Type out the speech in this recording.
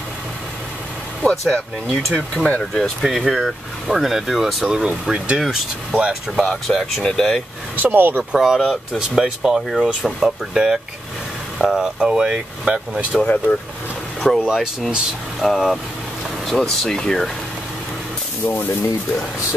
What's happening, YouTube? Commander JSP here. We're going to do us a little reduced blaster box action today. Some older product, this Baseball Heroes from Upper Deck, 08, back when they still had their pro license. So let's see here. I'm going to need to